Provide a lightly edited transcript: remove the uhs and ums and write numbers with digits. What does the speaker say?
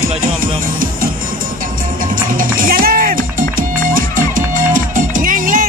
Laju, Om. Iya, Lem. Ngeng, Lem.